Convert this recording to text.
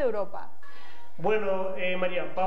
Europa. Bueno, María.